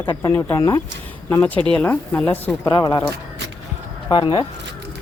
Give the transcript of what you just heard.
Cut பண்ணி விட்டோம்னா நம்ம செடியெல்லாம் நல்லா சூப்பராக வளரும். பாருங்கள்.